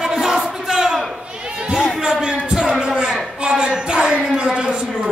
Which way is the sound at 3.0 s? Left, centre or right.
Centre.